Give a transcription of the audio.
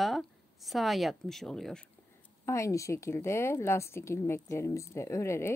Sağa yatmış oluyor. Aynı şekilde lastik ilmeklerimizi de örerek.